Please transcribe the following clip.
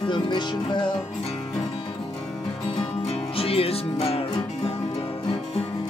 The mission bell. She is married, Manuel.